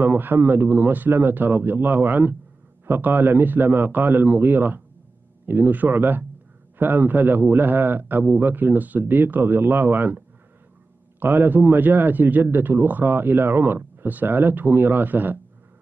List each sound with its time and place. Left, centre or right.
0.0 s a man's voice: right
11.1 s a man's voice: right